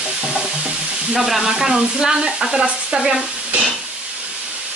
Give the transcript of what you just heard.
Dobra, makaron zlany, a teraz wstawiam.